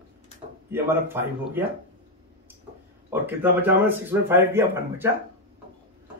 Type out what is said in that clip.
ये हमारा 5 हो गया, और कितना बचा हमारा, 6 में 5 गया, 1 बचा।